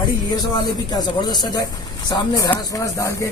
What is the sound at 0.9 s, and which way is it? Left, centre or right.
Speech, centre.